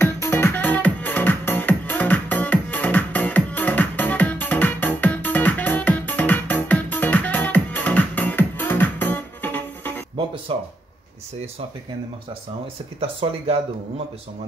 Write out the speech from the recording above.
Bom, pessoal, isso aí é só uma pequena demonstração. Isso aqui tá só ligado uma, pessoal, uma.